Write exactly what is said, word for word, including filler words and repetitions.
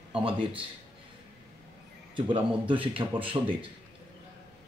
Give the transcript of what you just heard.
আমাদের ত্রিপুরা মধ্যশিক্ষা পর্ষদের।